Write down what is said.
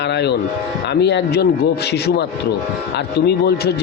নারায়ণ, আমি একজন গোপ শিশু মাত্র, আর তুমি বলছো।